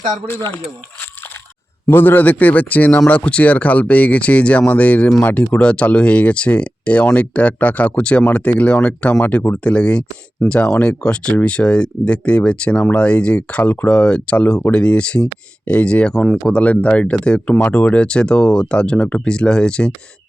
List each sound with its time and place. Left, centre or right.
1.9 s speech: left
9.2 s speech: left
9.6 s speech: centre